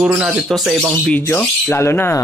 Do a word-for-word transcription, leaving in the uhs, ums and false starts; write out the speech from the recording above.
Natin to sa ibang video, lalo na.